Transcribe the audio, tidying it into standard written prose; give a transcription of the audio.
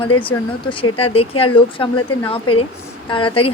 আমাদের জন্য। তো সেটা দেখে আর লোভ সামলাতে না পেরে তাড়াতাড়ি।